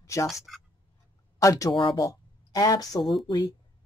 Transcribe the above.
Just adorable. Absolutely.